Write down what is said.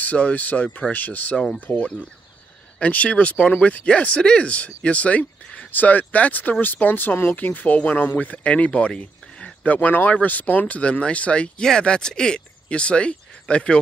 So, so precious, so important. And she responded with, yes, it is, you see. So that's the response I'm looking for when I'm with anybody. That when I respond to them, they say, yeah, that's it, you see. They feel